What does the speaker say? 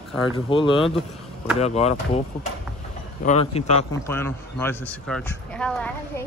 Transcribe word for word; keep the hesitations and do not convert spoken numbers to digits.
Cardio rolando. Olhei agora há pouco. E olha quem tá acompanhando nós nesse cardio. Olha lá, gente.